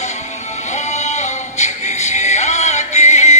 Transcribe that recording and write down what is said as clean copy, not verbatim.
जग से आती।